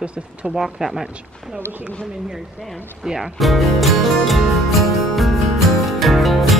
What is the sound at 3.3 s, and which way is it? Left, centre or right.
Music, centre.